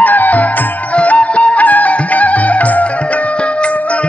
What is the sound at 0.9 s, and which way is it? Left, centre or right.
Music, left.